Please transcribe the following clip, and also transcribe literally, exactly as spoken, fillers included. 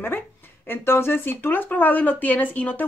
B. Entonces, si tú lo has probado y lo tienes y no te